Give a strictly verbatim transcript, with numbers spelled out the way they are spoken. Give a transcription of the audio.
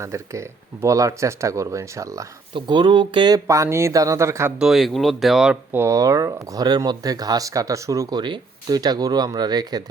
আপনাদেরকে বলার চেষ্টা করবো ইনশাল্লাহ। তো গরুকে পানি, দানাদার খাদ্য এগুলো দেওয়ার পর ঘরের মধ্যে ঘাস কাটা শুরু করি। দুইটা গরু আমরা রেখে দিই।